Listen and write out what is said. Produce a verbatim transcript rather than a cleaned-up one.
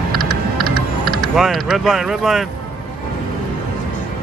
Lion, red lion, red lion.